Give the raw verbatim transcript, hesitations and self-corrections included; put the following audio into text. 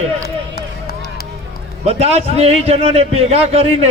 બધા સ્નેહીજનોને ભેગા કરીને.